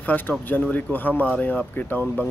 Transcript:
1 जनवरी को हम आ रहे हैं आपके टाउन।